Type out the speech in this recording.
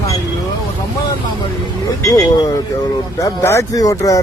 Taxi ஓட்டுறாரு.